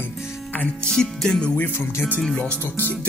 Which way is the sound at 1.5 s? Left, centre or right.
Left.